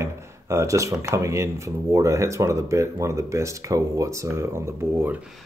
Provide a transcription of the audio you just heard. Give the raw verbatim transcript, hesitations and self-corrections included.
Uh, just from coming in from the water. It's one of the be- one of the best cohorts uh, on the board.